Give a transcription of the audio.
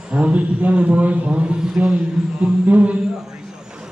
Hold it together, boys. Hold it together. You can do it.